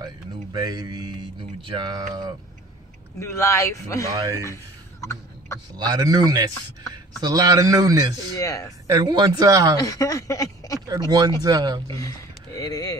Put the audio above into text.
Like new baby, new job, new life. New life. It's a lot of newness. It's a lot of newness. Yes. At one time. At one time. It is.